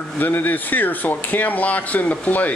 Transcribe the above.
than it is here, so it cam locks into place.